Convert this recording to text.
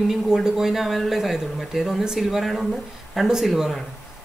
പിന്നെയും gold coin ആവാനുള്ള സാധ്യതയുള്ളൂ. മറ്റേതൊന്ന് സിൽവറാണ്, ഒന്ന് രണ്ടും സിൽവറാണ്.